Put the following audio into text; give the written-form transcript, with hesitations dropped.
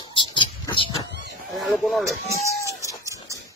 Alò, kon lòt.